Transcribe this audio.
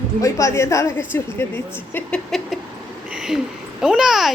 ওই পা দিয়ে দাদাকে চুলকে দিচ্ছে। উনাই।